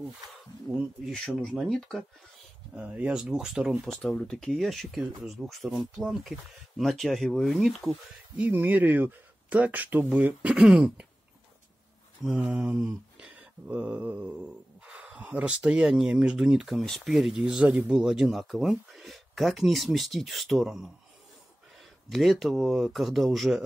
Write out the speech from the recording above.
Еще нужна нитка. Я с двух сторон поставлю такие ящики, с двух сторон планки, натягиваю нитку и меряю так, чтобы расстояние между нитками спереди и сзади было одинаковым. Как не сместить в сторону? Для этого, когда уже